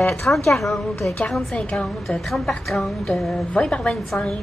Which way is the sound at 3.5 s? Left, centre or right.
Centre.